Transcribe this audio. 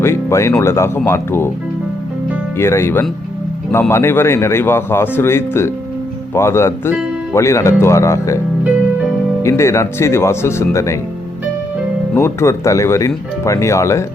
பயனுள்ளதாக மாற்றுவோம். இறைவன் நம் அனைவரை நிறைவாக ஆசீர்வதித்து பாதுகாத்து வழி நடத்துவாராக. இன்றைய நற்செய்தி வாச சிந்தனை: நூற்றுவர் தலைவரின் பணியாளர்.